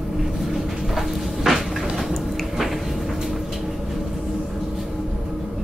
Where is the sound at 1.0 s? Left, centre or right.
Centre.